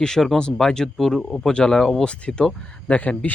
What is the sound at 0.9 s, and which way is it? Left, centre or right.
Speech, centre.